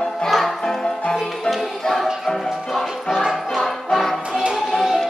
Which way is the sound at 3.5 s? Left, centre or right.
Centre.